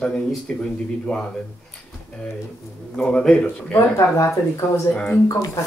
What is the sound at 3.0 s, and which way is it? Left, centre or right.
Speech, centre.